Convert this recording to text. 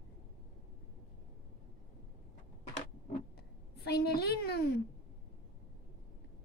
Finally nung.